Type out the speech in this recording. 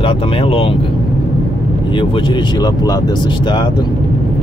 Estrada também é longa. E eu vou dirigir lá pro lado dessa estrada.